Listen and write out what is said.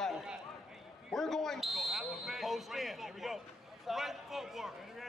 We're going. Post in. Here we go. Right footwork.